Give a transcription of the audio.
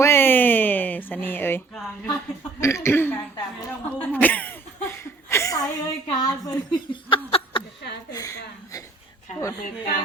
ยสนีเอ้ย ไปเลยกาไป ขาเธอกลาง ขาเธอกลาง.